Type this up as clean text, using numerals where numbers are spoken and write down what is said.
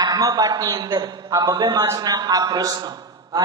આઠમા પાઠની અંદર આ 2 માર્ક્સના આ પ્રશ્નો.